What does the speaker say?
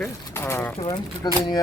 দেখতে পারেন টোটালি।